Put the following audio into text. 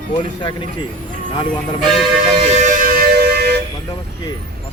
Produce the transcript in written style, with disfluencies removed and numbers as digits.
Police శాఖ నుంచి 400 మంది సిబ్బంది బందోబస్తుకి.